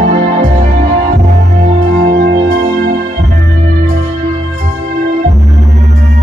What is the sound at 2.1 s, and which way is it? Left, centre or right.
Music, right.